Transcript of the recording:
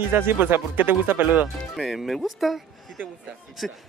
Es así, pues, ¿por qué te gusta peludo? Me gusta. ¿Sí te gusta? Sí.